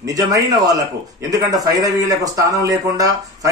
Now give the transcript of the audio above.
నిజమైన వాళ్లకు, ఎందుకంటే ఫైరవీలకు స్థానం లేకుండా,